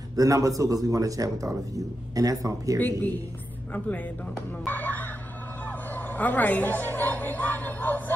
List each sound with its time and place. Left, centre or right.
0.1 s speech: right
2.8 s a woman's voice: left